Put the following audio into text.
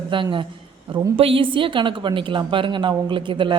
தாங்க. ரொம்ப ஈஸியாக கணக்கு பண்ணிக்கலாம். பாருங்கள், நான் உங்களுக்கு இதில்.